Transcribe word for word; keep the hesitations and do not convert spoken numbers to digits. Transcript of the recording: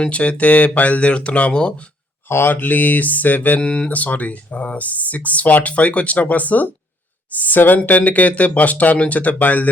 నుంచి అయితే బయలుదేరుతున్నాము. Hardly seven sorry six forty ఫైవ్కి వచ్చిన బస్సు సెవెన్ టెన్కి అయితే బస్ స్టాండ్ నుంచి అయితే బయలుదేరు.